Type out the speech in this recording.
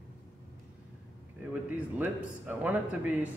Okay, with these lips, I want it to be